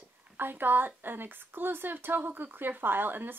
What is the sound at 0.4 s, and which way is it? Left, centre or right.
Speech, right.